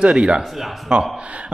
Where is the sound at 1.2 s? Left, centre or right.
Right.